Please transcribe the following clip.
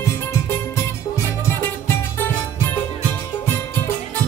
(no speech)